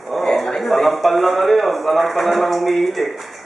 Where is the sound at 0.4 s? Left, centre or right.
Centre.